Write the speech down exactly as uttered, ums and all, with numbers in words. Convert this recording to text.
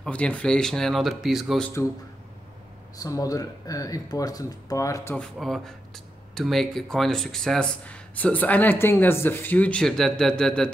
of the inflation, and another piece goes to some other uh, important part of uh, to make a coin a success. So, so and I think that's the future, that that that, that.